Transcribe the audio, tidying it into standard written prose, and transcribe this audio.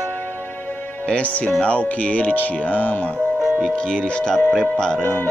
É sinal que Ele te ama e que Ele está preparando.